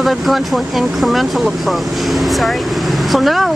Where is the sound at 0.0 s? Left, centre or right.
Centre.